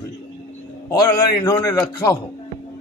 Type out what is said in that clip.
और अगर इन्होंने रखा हो।